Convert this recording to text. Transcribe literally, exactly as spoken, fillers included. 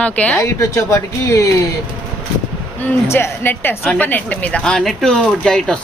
Okay. Jacket వచ్చేపాటికి net, super net మీద. ఆ నెట్ జాకెట్.